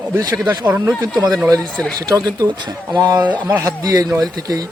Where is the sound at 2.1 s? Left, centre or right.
Right.